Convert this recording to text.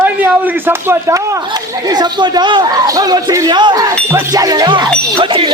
நீ அவளுக்கு சப்போர்ட்டா? நீ சப்போர்ட்டா? வச்சுக்கிறியா? வச்சுக்கிறியா? வச்சுக்கிறியா?